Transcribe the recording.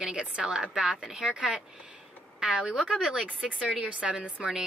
Gonna get Stella a bath and a haircut. We woke up at like 6:30 or 7 this morning.